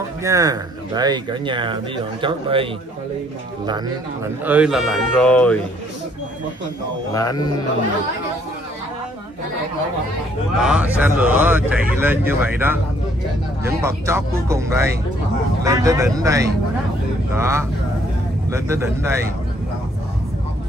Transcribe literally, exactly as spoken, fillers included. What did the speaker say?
Nha. Đây cả nhà đi đoạn chót đây. Lạnh, lạnh ơi là lạnh rồi. Lạnh. Đó, xe lửa chạy lên như vậy đó. Những bậc chót cuối cùng đây, lên tới đỉnh đây. Đó, lên tới đỉnh đây.